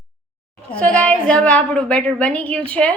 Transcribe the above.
So guys, હવે આપણું better બની ગયું છે.